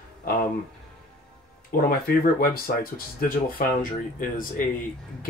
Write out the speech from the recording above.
One of my favorite websites, which is Digital Foundry, is a